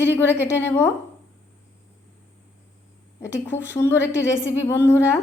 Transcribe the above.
করে কেটে নেব। এটি খুব সুন্দর একটি রেসিপি বন্ধুরা।